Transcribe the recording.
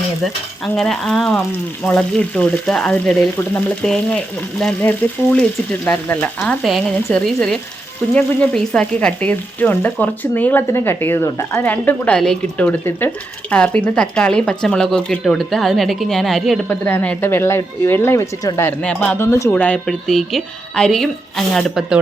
ഇത് അങ്ങനെ ആ മുളക് ഇട്ട് കൊടുത്ത് അതിന്റെ ഇടയിൽ കൂടെ നമ്മൾ തേങ്ങ നേരത്തെ പൂളി വെച്ചിട്ടുണ്ടായിരുന്നല്ലോ, ആ തേങ്ങ ഞാൻ ചെറിയ ചെറിയ കുഞ്ഞു കുഞ്ഞു പീസാക്കി കട്ട് ചെയ്തിട്ടുമുണ്ട്, കുറച്ച് നീളത്തിന് കട്ട് ചെയ്തതുണ്ട്. അത് രണ്ടും കൂടെ അതിലേക്ക് ഇട്ട് കൊടുത്തിട്ട് പിന്നെ തക്കാളി പച്ചമുളകൊക്കെ ഇട്ട് കൊടുത്ത് അതിനിടയ്ക്ക് ഞാൻ അരി അടുപ്പത്തിടാനായിട്ട് വെള്ളം വെച്ചിട്ടുണ്ടായിരുന്നേ. അപ്പോൾ അതൊന്ന് ചൂടായപ്പോഴത്തേക്ക് അരിയും അങ്ങ് അടുപ്പത്തോട്ട്.